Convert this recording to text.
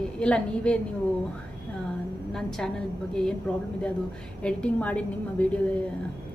ಇಲ್ಲ, ನೀವೇ ನೀವು ನನ್ನ ಚಾನಲ್ ಬಗ್ಗೆ ಏನು ಪ್ರಾಬ್ಲಮ್ ಇದೆ ಅದು ಎಡಿಟಿಂಗ್ ಮಾಡಿ ನಿಮ್ಮ ವೀಡಿಯೋ.